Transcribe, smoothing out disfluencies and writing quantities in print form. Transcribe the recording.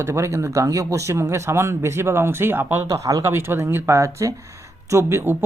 হতে পারে, কিন্তু গাঙ্গেয় পশ্চিমবঙ্গের সামান্য বেশিরভাগ অংশেই আপাতত হালকা বৃষ্টিপাতের ইঙ্গিত পাওয়া যাচ্ছে। 24।